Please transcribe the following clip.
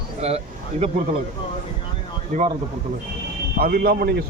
இதை பொறுத்தளவுக்கு, நிவாரணத்தை பொறுத்தளவுக்கு. அது இல்லாமல் நீங்கள்.